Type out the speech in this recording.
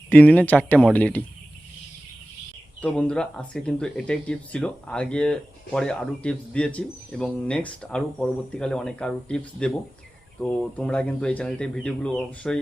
3 দিনে 4টে মডেলিটি। তো বন্ধুরা, আজকে কিন্তু এটাই টিপস ছিল। আগে পরে আরও টিপস দিয়েছি এবং নেক্সট আরও পরবর্তীকালে অনেক আরও টিপস দেবো। তো তোমরা কিন্তু এই চ্যানেলটির ভিডিওগুলো অবশ্যই।